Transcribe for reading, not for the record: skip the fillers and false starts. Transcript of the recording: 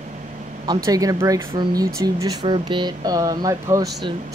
I'm taking a break from YouTube just for a bit. I might post